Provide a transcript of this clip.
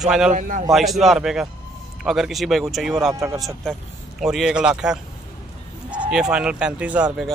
Final 22,000 रुपये का। अगर किसी भाई को चाहिए वो राब्ता कर सकता है। और ये 1 लाख है, ये फाइनल 35,000 रुपये का।